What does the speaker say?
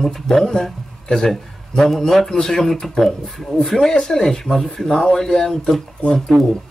Muito bom, né? Quer dizer, não é que não seja muito bom. O filme é excelente, mas o final ele é um tanto quanto.